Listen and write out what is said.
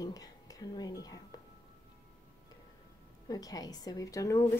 Can really help. Okay, so we've done all the